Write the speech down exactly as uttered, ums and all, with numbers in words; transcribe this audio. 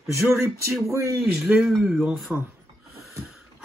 Joli petit bruit, je l'ai eu, enfin.